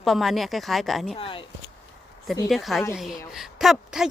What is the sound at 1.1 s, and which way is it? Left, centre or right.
Speech, left.